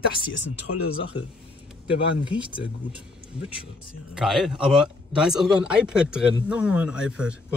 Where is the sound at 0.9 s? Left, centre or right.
Centre.